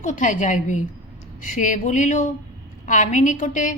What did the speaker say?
কোথায় যাইবে? সে বলিল, আমি নিকটে।